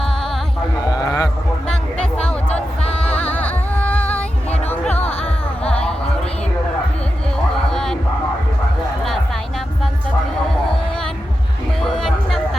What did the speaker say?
ย ตั้งแต่เช้าจนสายน้องรออายอยู่ริมเขื่อน ละสายน้ำสั่นสะเทือน เหมือนน้ำต